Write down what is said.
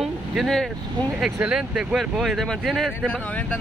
Tienes un excelente cuerpo, oye, te mantienes... 90,